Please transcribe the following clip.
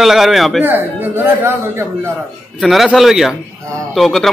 लगा रहे हो यहाँ पे? नरा साल हो गया। अच्छा, नरा साल हो गया। हाँ। तो कतरा?